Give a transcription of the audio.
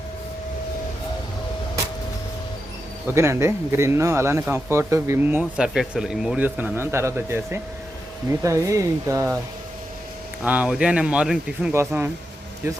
ఓకేనండి, గ్రీన్ అలానే comfort, Vim, Surf Excel ఈ మూడు తీసుకున్నాను. తర్వాత వచ్చేసి మిగతావి ఇంకా ఉదయాన్నే మార్నింగ్ టిఫిన్ కోసం.